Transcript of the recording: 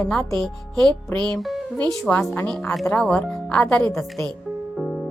नाते हे प्रेम, विश्वास आणि आदरावर आधारित असते.